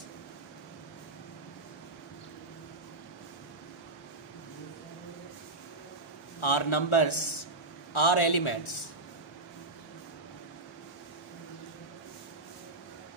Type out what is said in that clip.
Or numbers or elements.